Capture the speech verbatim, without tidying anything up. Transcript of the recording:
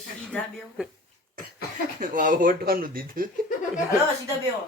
સીધા બેહો. વાવ ઓઢવાનું દીધું. હાલો, સીધા બેહો.